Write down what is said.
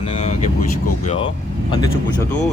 가능하게 보이실 거고요. 반대쪽 보셔도.